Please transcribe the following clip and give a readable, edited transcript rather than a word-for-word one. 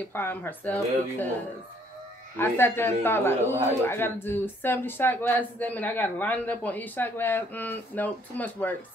Apply them herself because I sat there and thought like, ooh, I gotta do 70 shot glasses. I mean, I gotta line it up on each shot glass. Nope, too much work.